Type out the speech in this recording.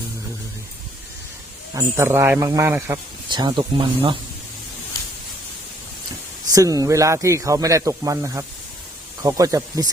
อันตรายมากๆนะครับ ช้างตกมันเนาะ ซึ่งเวลาที่เขาไม่ได้ตกมันนะครับ เขาก็จะมี